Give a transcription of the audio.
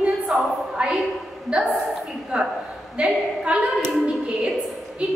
Of eye does flicker. Then color indicates it.